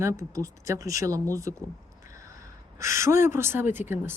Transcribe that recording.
Не попустить. Я включила музику. Що я про себе тільки не